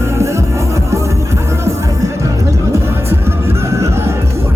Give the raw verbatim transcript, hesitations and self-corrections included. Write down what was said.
ในรอบของเรา